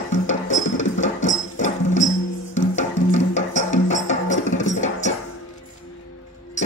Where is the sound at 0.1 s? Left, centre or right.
Centre.